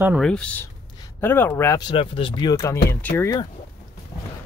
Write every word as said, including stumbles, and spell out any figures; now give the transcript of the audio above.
Sunroofs. That about wraps it up for this Buick on the interior.